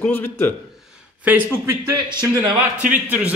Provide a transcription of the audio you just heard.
Bitti. Facebook bitti. Şimdi ne var? Twitter.